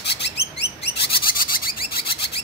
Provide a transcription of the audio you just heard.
(no speech)